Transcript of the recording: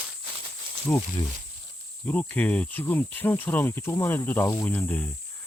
이거 보세요. 이렇게 지금 티눈처럼 이렇게 조그만 애들도 나오고 있는데.